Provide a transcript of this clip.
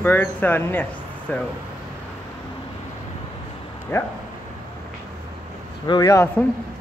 Birds nest. So yeah, it's really awesome.